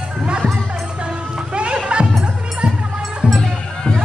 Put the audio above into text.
皆さんと一緒に精一杯楽しみたいと思いますので。